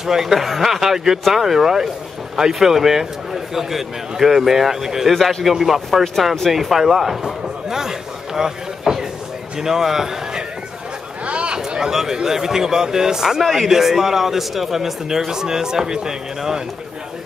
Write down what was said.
Right now. Good timing, right? How you feeling, man? I feel good, man. Good, man. Really good. This is actually gonna be my first time seeing you fight live. Nah. You know, I love it. Everything about this. I know you do. I miss a lot of all this stuff. I miss the nervousness, everything, you know, and